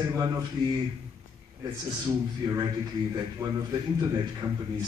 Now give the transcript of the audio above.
One of the, let's assume theoretically that one of the internet companies